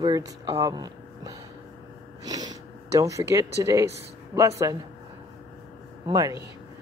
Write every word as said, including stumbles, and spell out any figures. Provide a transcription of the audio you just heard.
Birds, um, don't forget today's lesson, money.